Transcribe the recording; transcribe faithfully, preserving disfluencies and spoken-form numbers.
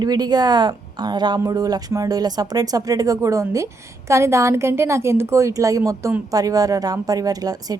విడివిడిగా రాముడు, లక్ష్మణుడు ఇలా సపరేట్ సపరేట్గా కూడా ఉంది. కానీ దానికంటే నాకు ఎందుకో ఇట్లాగే మొత్తం పరివార రామ్ పరివార్ ఇలా సెట్.